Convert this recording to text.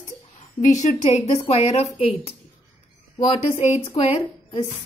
We should take the square of 8. What is 8 square? Is